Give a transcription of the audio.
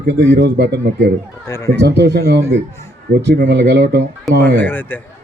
కింద ఈ రోజు బటన్ నొక్కారు. కొంచెం సంతోషంగా ఉంది వచ్చి మిమ్మల్ని కలవటం. మామయ్య.